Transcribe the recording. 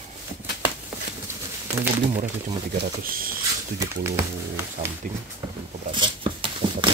Ini gue beli murah sih, cuma 370 something, lupa berapa. Dan